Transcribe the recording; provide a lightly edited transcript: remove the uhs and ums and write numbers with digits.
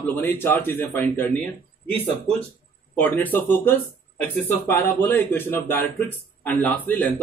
लोगों ने ये चार चीजें फाइंड करनी है। ये सब कुछ coordinates of focus, axis of parabola, equation of directrix and lastly length.